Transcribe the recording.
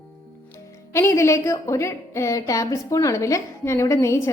ഇനി ഇതിലേക്ക് ഒരു ടേബിൾ സ്പൂൺ അളവിൽ ഞാനിവിടെ നെയ്യ്.